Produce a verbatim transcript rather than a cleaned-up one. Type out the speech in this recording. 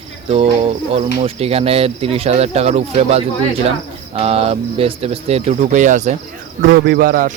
তো অলমোস্ট এখানে তিরিশ হাজার টাকার উপরে বাজি তুলছিলাম, আর বেচতে বেচতে এতটুকুই আছে। রবিবার আর।